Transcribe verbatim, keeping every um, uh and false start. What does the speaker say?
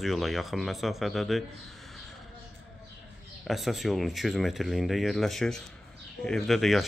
Yola yaxın məsafədədir. Əsas yolun iki yüz metrliyində yerləşir. Evdə də.